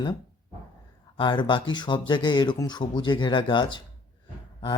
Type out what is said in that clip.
আর বাকি সব জায়গায় এরকম সবুজে ঘেরা গাছ। আর।